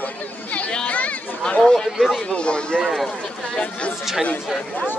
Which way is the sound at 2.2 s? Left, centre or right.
Left.